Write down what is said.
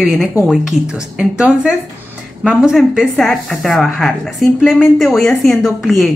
Viene con huequitos. Entonces vamos a empezar a trabajarla. Simplemente voy haciendo pliegues.